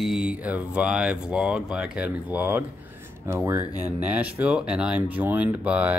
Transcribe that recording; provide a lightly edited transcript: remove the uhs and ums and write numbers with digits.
The ViVlog, Vi Academy Vlog. We're in Nashville, and I'm joined by